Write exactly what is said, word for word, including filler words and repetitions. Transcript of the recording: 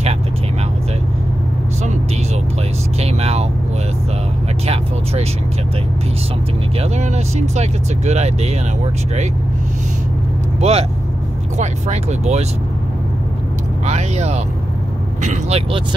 Cat that came out with it. Some diesel place came out with uh, a cat filtration kit. They pieced something together, and it seems like it's a good idea and it works great. But quite frankly, boys, I uh, like, let's say